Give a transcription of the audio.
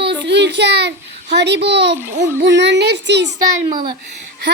Ülker, Haribo, bunların hepsi İsrail malı.